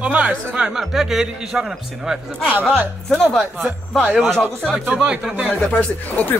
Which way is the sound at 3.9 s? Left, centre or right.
Centre.